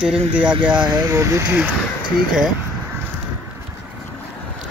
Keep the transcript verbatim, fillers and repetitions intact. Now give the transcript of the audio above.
Steering दिया गया है वो भी ठीक ठीक है।